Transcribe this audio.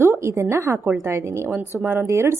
ಇದನ್ನು ಹಾಕ್ಕೊಳ್ತಾ ಇದ್ದೀನಿ. ಒಂದು ಸುಮಾರು ಒಂದು 2.